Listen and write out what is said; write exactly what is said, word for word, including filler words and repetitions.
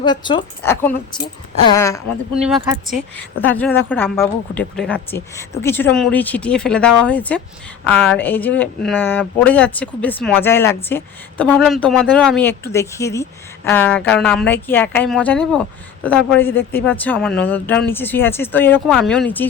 পাচ্ছ এখন হচ্ছে আমাদের পূর্ণিমা খাচ্ছে, তো তার জন্য দেখো রামবাবু খুঁটে খুঁটে খাচ্ছে। তো কিছুটা মুড়ি ছিটিয়ে ফেলে দেওয়া হয়েছে, আর এই যে পড়ে যাচ্ছে, খুব বেশ মজাই লাগছে। তো ভাবলাম তোমাদেরও আমি একটু দেখিয়ে দিই, কারণ আমরাই কি একাই মজা নেব। তো তারপরে যে দেখতেই পাচ্ছ আমার ননদটাও নিচে শুয়ে আছে, তো এরকম আমিও নিচেই।